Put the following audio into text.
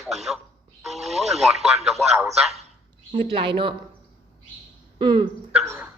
โอ้ย งวดก่อนก็บ่เอาซะ งึดหลายเนาะ